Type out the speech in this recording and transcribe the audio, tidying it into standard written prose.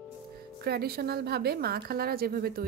ট্র্যাডিশনালভাবে মা খালারা যেভাবে তৈরি।